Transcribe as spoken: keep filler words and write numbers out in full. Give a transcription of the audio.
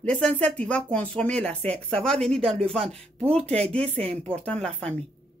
L'essentiel, tu vas consommer là, ça va venir dans le ventre. Pour t'aider, c'est important, la famille.